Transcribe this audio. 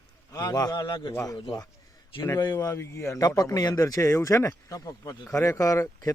આ લાગે છે જો. ઝીંડવા એવા આવી ગયા અને ટપકની અંદર છે એવું છે ને? ટપક પદ્ધતિ. ખરેખર.